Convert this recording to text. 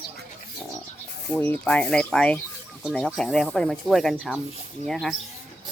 คุยไปอะไรไป คนไหนเขาแข็งแรงเขาก็จะมาช่วยกันทำอย่างเงี้ยนะคะ